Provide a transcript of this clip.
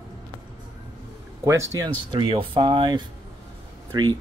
Questions 305,